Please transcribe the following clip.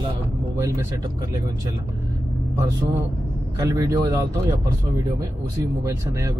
Mobile में setup कर लेगा इंशाल्लाह। परसों कल वीडियो डालता हूँ या परसों वीडियो में उसी मोबाइल से नया।